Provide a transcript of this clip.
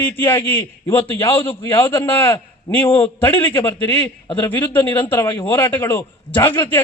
ರೀತಿಯಾಗಿ ಇವತ್ತು ಯಾವುದನ್ನ ನೀವು ತಡಿಲಿಕ್ಕೆ ಬರ್ತೀರಿ, ಅದರ ವಿರುದ್ಧ ನಿರಂತರವಾಗಿ ಹೋರಾಟಗಳು ಜಾಗೃತಿ.